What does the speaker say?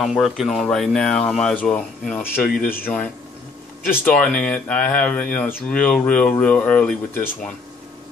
I'm working on right now. I might as well, you know, show you this joint. Just starting it. I haven't, you know, it's real, real, real early with this one.